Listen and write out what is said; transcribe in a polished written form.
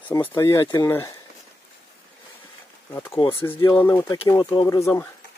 Самостоятельно. Откосы сделаны вот таким вот образом.